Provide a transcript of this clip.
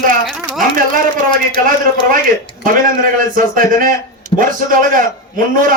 ನಮ್ಮೆಲ್ಲರ ಪರವಾಗಿ, ಕಲಾವಿದರ ಪರವಾಗಿ ಅಭಿನಂದನೆಗಳನ್ನು ಸಲ್ಲಿಸ್ತಾ ಇದ್ದೇನೆ. ವರ್ಷದೊಳಗ 300.